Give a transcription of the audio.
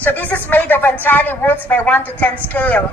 So this is made of entirely woods by 1 to 10 scale.